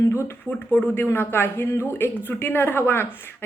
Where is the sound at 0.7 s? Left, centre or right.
Left.